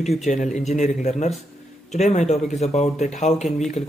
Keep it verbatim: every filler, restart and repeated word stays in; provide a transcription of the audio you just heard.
YouTube channel Engineering Learners. Today my topic is about that how can we calculate.